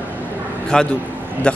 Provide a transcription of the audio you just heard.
Kadu.